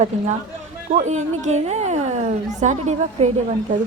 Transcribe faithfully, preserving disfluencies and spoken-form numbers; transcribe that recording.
பார்த்தீங்களா? கோ இன்றைக்கி என்ன சாட்டர்டேவா ஃப்ரைடேவான்னு அது.